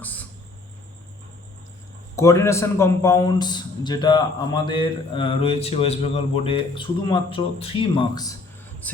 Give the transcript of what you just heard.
Coordination compounds যেটা আমাদের রয়েছে ওয়েস্ট বেঙ্গল বোর্ডে শুধুমাত্র 3 মার্কস।